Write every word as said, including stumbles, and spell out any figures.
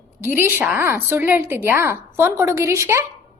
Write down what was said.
ಗಿರೀಶಾ, ಸುಳ್ಳು ಹೇಳ್ತಿದ್ಯಾ? ಫೋನ್ ಕೊಡು ಗಿರೀಶ್ಗೆ.